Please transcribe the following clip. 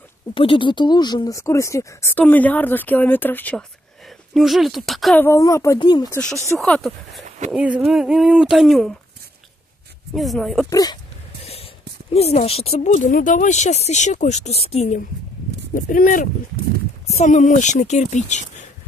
Упадет в эту лужу на скорости 100 миллиардов километров в час. Неужели тут такая волна поднимется, что всю хату и утонем? Не знаю. Вот не знаю, что это будет. Ну давай сейчас еще кое-что скинем. Например, самый мощный кирпич.